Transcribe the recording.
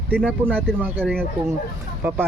Tingnan po natin, mga kalingap, kung paano.